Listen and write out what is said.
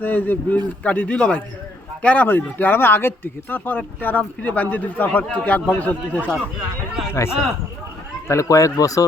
এই যে বিল কাটিয়ে দিল ভাই, টেরাম হইল, টেরামের আগের থেকে, তারপরে টেরাম ফিরে বাঁধিয়ে দিল, তারপর থেকে একভাবে চলতেছে স্যার। আচ্ছা, তাহলে কয়েক বছর।